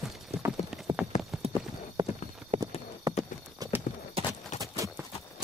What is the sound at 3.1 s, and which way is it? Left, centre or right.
Clip-clop, right.